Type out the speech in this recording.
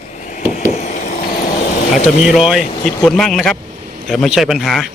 อาจจะมีรอยขีดข่วนมั่งนะครับ แต่ไม่ใช่ปัญหา